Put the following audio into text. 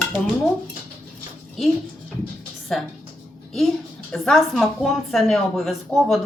Помну і все. І за смаком це не обов'язково.